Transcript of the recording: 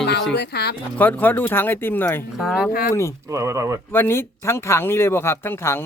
เมาด้วยครับ ขอดูถังไอติมหน่อย ครับ โอ้นี่ อร่อยอร่อยเว้ย วันนี้ทั้งถังนี่เลยบ่ครับ ทั้งถัง